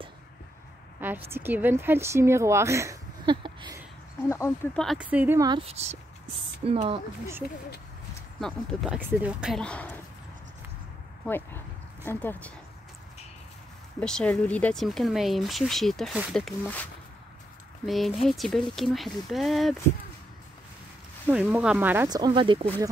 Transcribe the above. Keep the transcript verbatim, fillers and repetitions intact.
عرفتي كيبان بحال شي miroir. هنا on peut pas accéder، ما عرفتش. Non، شوف، non، on peut pas accéder وقيلا. Oui، interdit، باش الوليدات يمكن ما يمشيوش يطيحوا في داك الماء. Mais لهيه تيبان لي كاين واحد الباب. المهم مغامرات، on va découvrir.